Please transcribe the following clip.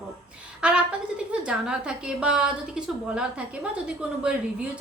আর আপনাদের যদি কিছু জানার থাকে বা যদি কিছু বলার থাকে বা যদি কোনো বইয়ের রিভিউ